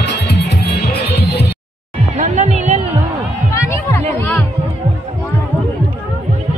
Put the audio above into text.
नंदनी ले लो। पानी।